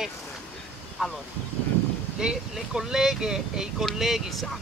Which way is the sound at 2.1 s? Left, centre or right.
Centre.